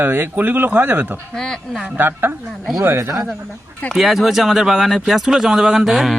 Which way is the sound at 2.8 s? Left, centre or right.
Right.